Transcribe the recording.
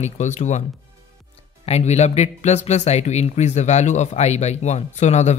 Equals to 1. And we'll update plus plus I to increase the value of I by 1. So now the